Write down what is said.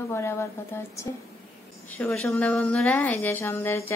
পরে আবার কথা হচ্ছে। শুভ সন্ধ্যা বন্ধুরা, এই যে সন্ধ্যার চা।